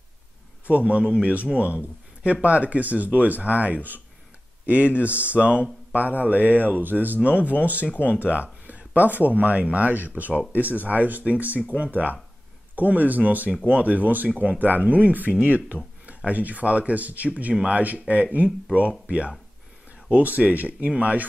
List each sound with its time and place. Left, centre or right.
0.7 s a man's voice: right
7.8 s speech: left
8.1 s a man's voice: right
15.4 s a sound: right
16.3 s a man's voice: right